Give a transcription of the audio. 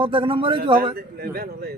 তো এক নম্বরেই তো হবে।